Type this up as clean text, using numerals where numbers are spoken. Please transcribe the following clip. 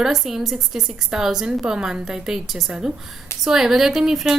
Same 66,000 per month అయితే ఇచ్చేసారు. So ఎవరైతే మీ ఫ్రెండ్స్